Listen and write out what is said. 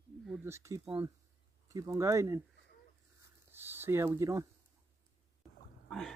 We'll just keep on going and see how we get on.